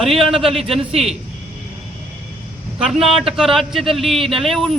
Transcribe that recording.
ಹರಿಯಾಣದಲ್ಲಿ ಜನಿಸಿ ಕರ್ನಾಟಕ ರಾಜ್ಯದಲ್ಲಿ ನೆಲೆಯೂನ್ರಿ.